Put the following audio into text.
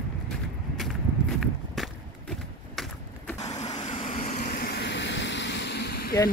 Yan.